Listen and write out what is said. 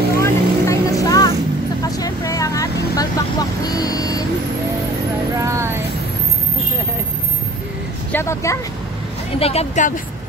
Yun, naghintay na siya. Saka syempre, ang ating Balbakwa Queen. Right. Shout out ka? Hindi, Kabkab.